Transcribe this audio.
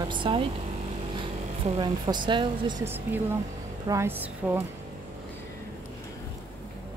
Website for rent, for sale. This is villa. Price for.